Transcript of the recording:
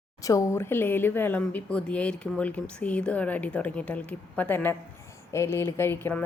ചോറ് ഇലയിൽ വിളമ്പി പൊതിയായിരിക്കുമ്പോഴേക്കും സീതു അവിടെ അടി തുടങ്ങിയിട്ട് അവൾക്ക് ഇപ്പം തന്നെ ഇലയിൽ കഴിക്കണം.